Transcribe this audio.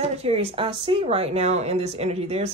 Sagittarius, I see right now in this energy, there's